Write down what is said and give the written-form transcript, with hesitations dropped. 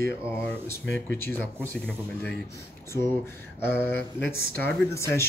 और उसमें कोई चीज़ आपको सीखने को मिल जाएगी। So let's start with the session.